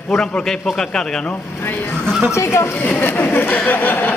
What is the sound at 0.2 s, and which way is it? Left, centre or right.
Speech, centre.